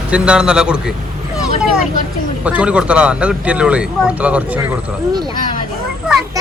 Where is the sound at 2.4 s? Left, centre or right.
Centre.